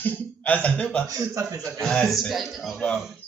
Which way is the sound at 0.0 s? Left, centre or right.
Left.